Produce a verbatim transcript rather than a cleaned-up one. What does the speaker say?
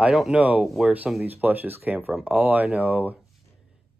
I don't know where some of these plushes came from. All I know